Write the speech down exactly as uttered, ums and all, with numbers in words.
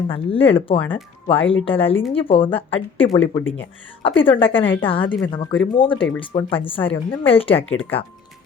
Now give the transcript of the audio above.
നല്ല എളുപ്പമാണ്, വായിലിട്ടാൽ അലിഞ്ഞു പോകുന്ന അടിപൊളി പുഡിങ്. അപ്പോൾ ഇതുണ്ടാക്കാനായിട്ട് ആദ്യമേ നമുക്കൊരു മൂന്ന് ടേബിൾ സ്പൂൺ പഞ്ചസാര ഒന്ന് മെൽറ്റാക്കി എടുക്കാം.